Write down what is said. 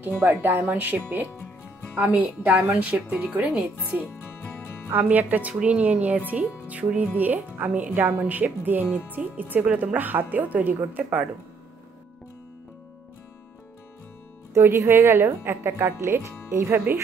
কিংবা ডায়মন্ড শেপের। আমি ডায়মন্ড শেপ তৈরি করে নিচ্ছি। আমি একটা ছুরি নিয়ে নিয়েছি, ছুরি দিয়ে আমি ডায়মন্ড শেপ দিয়ে নিচ্ছি। ইচ্ছে করলে তোমরা হাতেও তৈরি করতে পারো। তৈরি হয়ে গেল একটা কাটলেট। এইভাবেই।